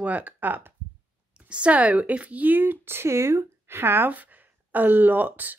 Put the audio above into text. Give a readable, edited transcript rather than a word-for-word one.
Work up. So if you too have a lot